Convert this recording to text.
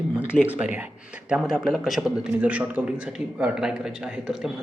Monthly expiry आहे, त्यामध्ये आपल्याला कशा पद्धतीने जर शॉर्ट कवरिंगसाठी ट्राय करायचे आहे तर त्या.